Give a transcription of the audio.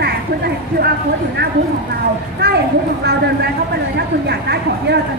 แต่คุณจะเห็น QR code อยู่หน้าบูธของเรา ถ้าเห็นบูธของเราเดินแวะเข้าไปเลย ถ้าคุณอยากได้ของที่เราจะ